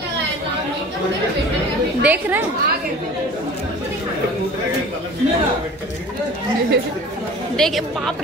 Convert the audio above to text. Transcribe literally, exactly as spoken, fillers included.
देख रहे हैं, देखिए बाप।